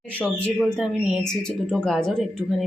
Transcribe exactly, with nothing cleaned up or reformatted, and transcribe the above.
সবজি বলতে আমি নিয়েছি হচ্ছে দুটো গাজর, একটুখানি।